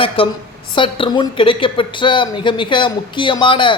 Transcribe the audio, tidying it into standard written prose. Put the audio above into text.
வணக்கம். சற்று முன் கிடைக்கப்பெற்ற மிக மிக முக்கியமான